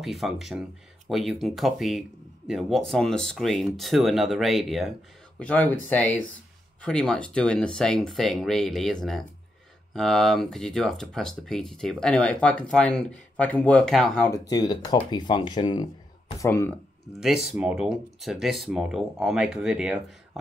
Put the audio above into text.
Function where you can copy, you know, what's on the screen to another radio, which I would say is pretty much doing the same thing, really, isn't it? Because you do have to press the PTT. But anyway, if I can work out how to do the copy function from this model to this model, I'll make a video.